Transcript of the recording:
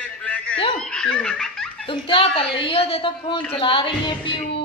क्यों पीहू तुम क्या कर रही हो? देखो फोन चला रही है पीहू।